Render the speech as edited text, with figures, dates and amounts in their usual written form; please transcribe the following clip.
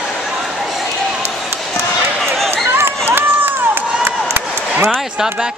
Mariah, stop back.